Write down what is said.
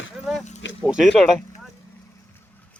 ചെയ്തിട്ടോ.